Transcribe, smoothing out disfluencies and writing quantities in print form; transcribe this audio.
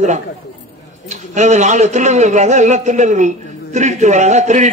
அதாவது 4 திருடர்கள் இருக்கிறாங்க. எல்லாம் திருடர்கள் திருடிட்டு வராங்க. திருடி.